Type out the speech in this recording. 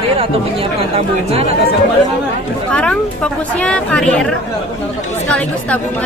Atau menyiapkan tabungan atau seperti apa? Sekarang fokusnya karir sekaligus tabungan.